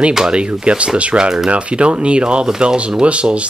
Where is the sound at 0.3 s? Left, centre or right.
Right.